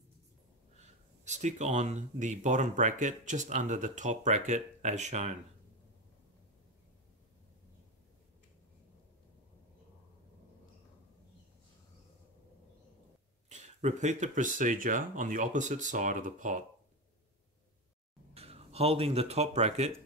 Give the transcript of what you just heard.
Stick on the bottom bracket just under the top bracket as shown. Repeat the procedure on the opposite side of the pot. Holding the top bracket,